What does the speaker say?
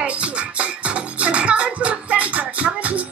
Okay, cool. And come into the center. Come into the